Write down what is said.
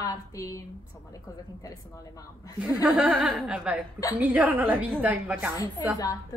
Insomma, le cose che interessano alle mamme. Vabbè, ti migliorano la vita in vacanza. Esatto.